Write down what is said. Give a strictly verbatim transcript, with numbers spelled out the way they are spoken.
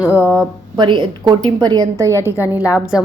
परि कोटींपर्यंत या ठिकाणी लाभ जमा.